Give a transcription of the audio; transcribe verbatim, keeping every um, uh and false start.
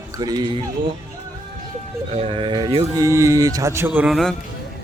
그리고 에, 여기 좌측으로는.